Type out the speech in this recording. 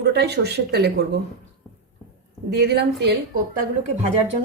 পুরোটাই সর্ষের তেলে করব। দিয়ে দিলাম তেল। কোপ্তাগুলোকে ভাজার জন্য।